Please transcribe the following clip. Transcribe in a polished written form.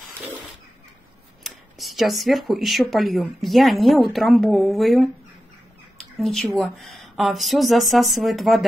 Сейчас сверху еще полью. Я не утрамбовываю ничего. Все засасывает вода.